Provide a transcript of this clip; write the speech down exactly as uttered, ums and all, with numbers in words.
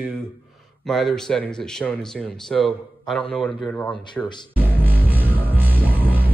My other settings it's showing a zoom. So I don't know what I'm doing wrong. Cheers.